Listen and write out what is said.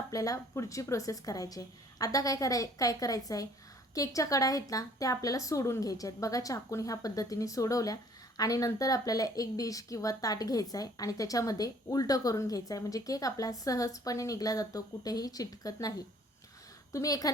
आपल्याला पुढची प्रोसेस करायची आहे. आता काय करायचं आहे, केकच्या कडा आहेत ना त्या आपल्याला सोडून घ्यायच्या आहेत. बघा, चाकून ह्या पद्धतीने सोडवल्या आणि नंतर आपल्याला एक डिश किंवा ताट घ्यायचं आहे आणि त्याच्यामध्ये उलटं करून घ्यायचं आहे, म्हणजे केक आपला सहजपणे निघला जातो, कुठेही चिटकत नाही. तुम्ही एखाद्या